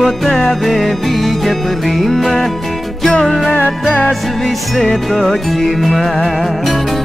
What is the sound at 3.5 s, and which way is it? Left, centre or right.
Music, left.